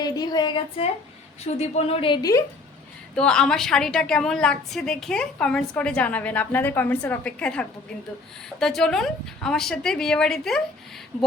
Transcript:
Ready হয়ে গেছে, সুদীপনও ready. তো আমার শাড়িটা কেমন লাগছে দেখে কমেন্টস করে জানাবেন, আপনাদের কমেন্টসের অপেক্ষায় থাকবো কিন্তু। তো চলুন আমার সাথে বিয়েবাড়িতে।